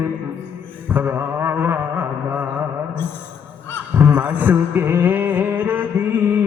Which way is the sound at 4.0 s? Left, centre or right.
Right.